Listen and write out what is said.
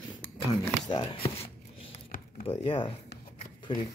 Kind of use that. But yeah, pretty.